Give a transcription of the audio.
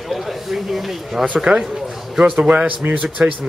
That's okay. Who has the worst music taste in